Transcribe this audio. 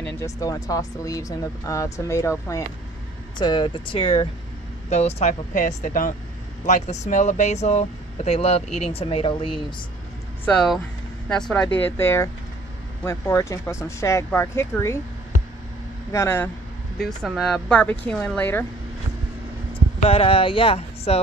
And just go and toss the leaves in the tomato plant to deter those type of pests that don't like the smell of basil, but they love eating tomato leaves. So that's what I did there. Went foraging for some shagbark hickory. Gonna do some barbecuing later. But yeah, so